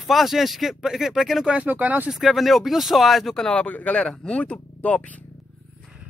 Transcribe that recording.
Fácil, gente. Pra quem não conhece meu canal, se inscreva Neubinho Soares, meu canal lá, galera. Muito top.